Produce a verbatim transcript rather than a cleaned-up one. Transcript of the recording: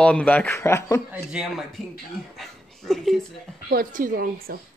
In the background. I jammed my pinky. Brody, kiss it. Well, it's too long, so.